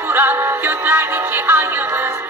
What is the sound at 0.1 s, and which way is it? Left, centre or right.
Music, right.